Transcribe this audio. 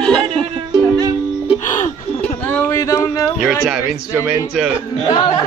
We don't know. Your time, instrumental.